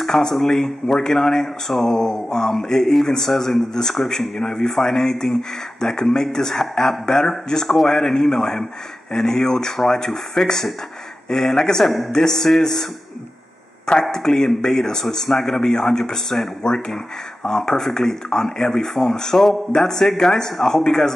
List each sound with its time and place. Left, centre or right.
0.0 s speech: centre
14.1 s speech: centre